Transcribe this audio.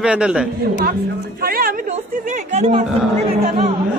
পেণ্ডেল দে। আৰে আমি দোস্তি যে, সেইকাৰণে মাস্ক খুলি লৈছা ন।